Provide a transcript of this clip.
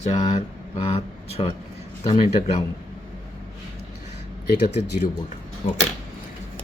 4, 5, 6, তার মানে এটা গ্রাউন্ড, এটাতে 0 ভোল্ট। ওকে।